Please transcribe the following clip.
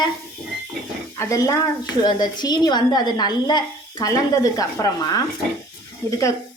அதெல்லாம் அந்த சீனி வந்து அது நல்லா கலந்ததுக்கு அப்புறமா இதுக்கு.